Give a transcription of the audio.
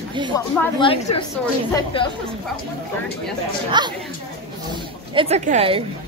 Well, my legs are sore because I fell was about 1:30 yesterday. It's okay.